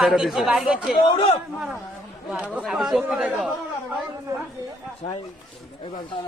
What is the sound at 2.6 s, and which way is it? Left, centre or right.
Speech, centre.